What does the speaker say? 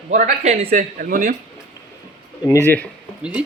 বড়টা খেয়ে নিছে অ্যালুমিনিয়াম। মিজি। মিজি।